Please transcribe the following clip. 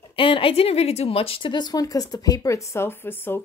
And I didn't really do much to this one because the paper itself is so